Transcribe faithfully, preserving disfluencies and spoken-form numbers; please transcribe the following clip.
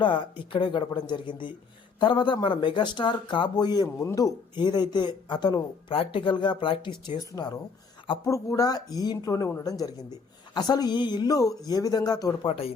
ఇక్కడే గడపడం జరిగింది. తర్వాత మన మెగాస్టార్ కాబోయే ముందు ఏదైతే అతను ప్రాక్టికల్గా ప్రాక్టీస్ చేస్తున్నారో అప్పుడు కూడా ఈ ఇంట్లోనే ఉండడం జరిగింది. అసలు ఈ ఇల్లు ఏ విధంగా తోడ్పాటు అయింది?